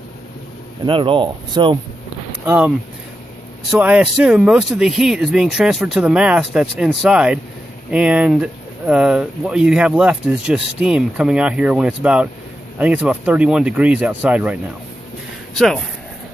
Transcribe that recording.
And not at all. So I assume most of the heat is being transferred to the mass that's inside, and what you have left is just steam coming out here when it's about, I think it's about 31 degrees outside right now. So,